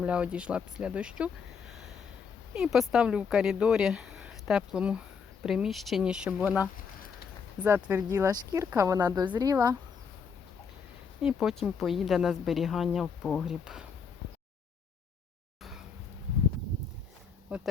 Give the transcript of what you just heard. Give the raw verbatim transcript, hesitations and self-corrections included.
Одійшла після дощу. І поставлю в коридорі в теплому приміщенні, щоб вона затверділа шкірка, вона дозріла. І потім поїде на зберігання в погріб. От.